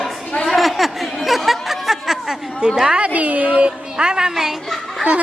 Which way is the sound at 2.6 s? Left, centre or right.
Right.